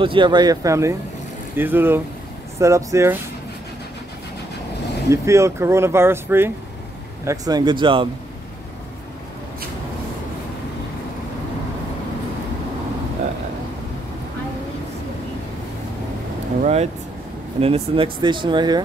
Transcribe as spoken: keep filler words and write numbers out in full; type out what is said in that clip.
What you have right here, family. These little setups here. You feel coronavirus free? Excellent, good job. Uh, all right, and then this is the next station right here.